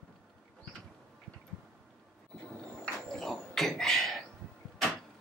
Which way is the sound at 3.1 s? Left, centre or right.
Centre.